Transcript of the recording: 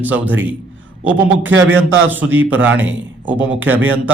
चौधरी, उपमुख्य अभियंता सुदीप राणे, उपमुख्य अभियंता.